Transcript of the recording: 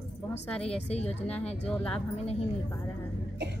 बहुत सारे ऐसे योजना हैं जो लाभ हमें नहीं मिल पा रहा है।